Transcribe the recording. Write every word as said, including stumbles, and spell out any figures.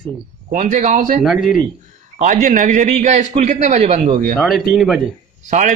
कौन से गांव से? नगजरी। आज ये नगजरी का स्कूल कितने बजे बंद हो गया? साढ़े तीन बजे। साढ़े।